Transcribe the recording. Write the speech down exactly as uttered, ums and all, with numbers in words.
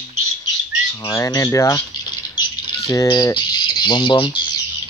Oh, ini dia si Bom Bom.